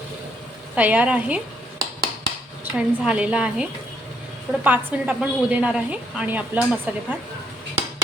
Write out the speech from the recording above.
तयार आहे, छान झालेला आहे. थोडं 5 मिनिट आपण होऊ देणार आहे आणि आपला मसाले भात.